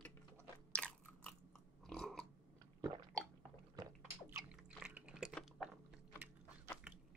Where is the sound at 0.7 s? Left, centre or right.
Centre.